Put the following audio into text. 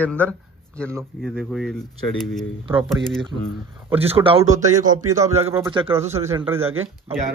अंदर ये लो, ये देखो ये चढ़ी हुई है प्रॉपर, ये देख लो। और जिसको डाउट होता है ये कॉपी है तो आप जाके प्रॉपर चेक करा सकते हो सर्विस सेंटर जाके।